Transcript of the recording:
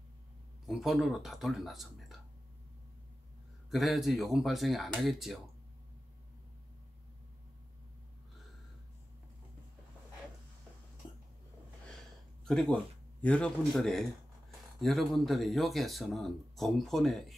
공폰으로 다 돌려놨습니다. 그래야지 요금 발생이 안 하겠지요. 그리고 여러분들이 여기에서는 공폰의